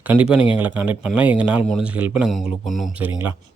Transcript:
கண்டிப்பாக நீங்கள் எங்களை கான்டாக்ட் பண்ணலாம். எங்களால் முடிஞ்ச ஹெல்ப்பை நாங்கள் உங்களுக்கு பண்ணுவோம், சரிங்களா?